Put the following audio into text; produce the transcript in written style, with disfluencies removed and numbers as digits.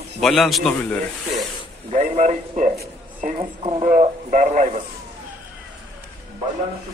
Байланыш номерлери. Гайморитти 8 күндө дарылайбыз. Байланыш.